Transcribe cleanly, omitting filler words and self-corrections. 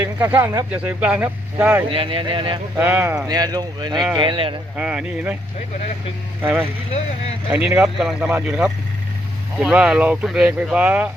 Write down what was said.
ข้างๆนะครับอย่าใส่กลางนะครับใช่ เนี่ย เนี่ยลงในเกณฑ์แล้วนะ นี่เห็นไหม ไปไหม อันนี้นะครับกำลังทำงานอยู่นะครับ เห็นว่าเราทุ่นแรงไฟฟ้า